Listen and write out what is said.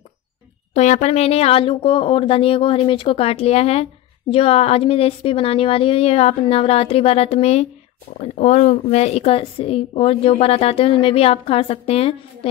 तो यहाँ पर मैंने आलू को और धनिया को, हरी मिर्च को काट लिया है। जो आज मैं रेसिपी बनाने वाली हूँ ये आप नवरात्रि व्रत में और जो व्रत आते हैं उनमें भी आप खा सकते हैं। तो।